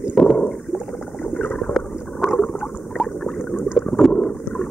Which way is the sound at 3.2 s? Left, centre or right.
Centre.